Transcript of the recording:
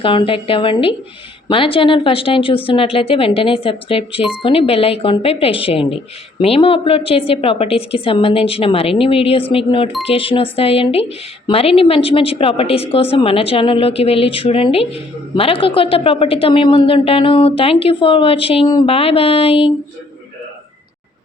Contact అవ్వండి. మన channel first time చూస్తున్నట్లయితే వెంటనే సబ్స్క్రైబ్ చేసుకొని బెల్ ఐకాన్పై ప్రెస్ చేయండి. మేము అప్లోడ్ చేసే ప్రాపర్టీస్కి సంబంధించిన మరిన్ని వీడియోస్ మీకు నోటిఫికేషన్ వస్తాయండి. మరిన్ని మంచి మంచి ప్రాపర్టీస్ కోసం మన ఛానల్లోకి వెళ్ళి చూడండి. మరొక కొత్త ప్రాపర్టీతో మేము ముందుంటాను. Thank you for watching. Bye bye.